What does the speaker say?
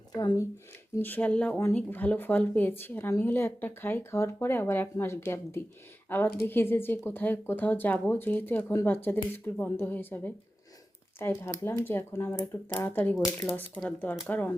তো আমি ইনশাল্লাহ অনেক ভালো ফল পেয়েছি। আর আমি হলে একটা খাই, খাওয়ার পরে আবার এক মাস গ্যাপ দিই, আবার দেখি যে কোথায় কোথাও যাব, যেহেতু এখন বাচ্চাদের স্কুল বন্ধ হয়ে যাবে, তাই ভাবলাম যে এখন আমার একটু তাড়াতাড়ি ওয়েট লস করার দরকার।